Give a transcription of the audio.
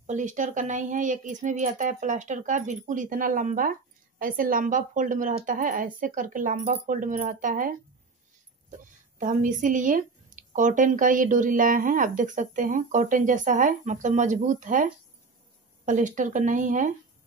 Polyester का नहीं है। एक इसमें भी आता है प्लास्टर का, बिल्कुल इतना लंबा, ऐसे लंबा फोल्ड में रहता है, ऐसे करके लंबा फोल्ड में रहता है। तो हम इसीलिए कॉटन का ये डोरी लाए हैं। आप देख सकते हैं कॉटन जैसा है, मतलब मजबूत है, पॉलिस्टर का नहीं है।